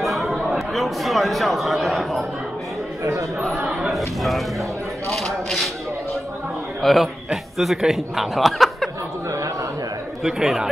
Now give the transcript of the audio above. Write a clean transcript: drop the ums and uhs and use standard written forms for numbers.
不用吃完下午茶就去跑步。哎呦，哎，这是可以拿的吗？这个要拿起来，这可以拿。